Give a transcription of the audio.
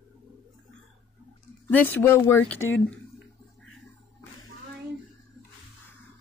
This will work, dude. Fine.